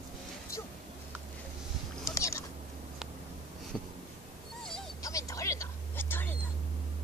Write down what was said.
Jo. Kom igen då. Ja, men ta den då. Jag tar den då.